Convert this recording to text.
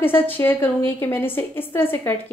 के साथ शेयर करूँगी कि मैंने इसे इस तरह से कट।